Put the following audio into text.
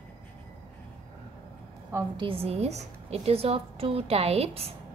Of disease. It is of two types.